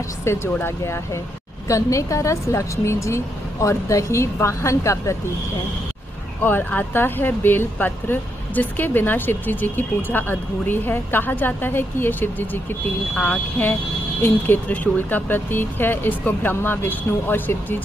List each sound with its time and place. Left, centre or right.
0.2 s speech: left
6.4 s speech: left